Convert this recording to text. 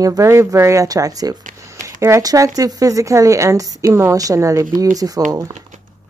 You're very, very attractive. You're attractive physically and emotionally. Beautiful.